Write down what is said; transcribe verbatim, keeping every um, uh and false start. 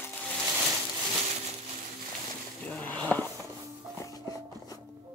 Yeah.